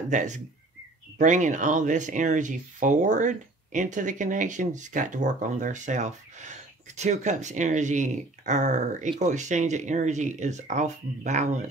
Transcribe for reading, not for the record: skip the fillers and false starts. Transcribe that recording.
That's bringing all this energy forward into the connection has got to work on their self. Two Cups energy or equal exchange of energy is off balance.